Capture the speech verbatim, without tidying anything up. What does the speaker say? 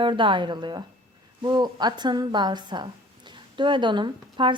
Dörde ayrılıyor. Bu atın bağırsağı. Duodenum pars.